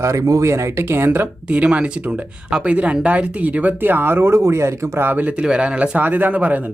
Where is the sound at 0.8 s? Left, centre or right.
Right.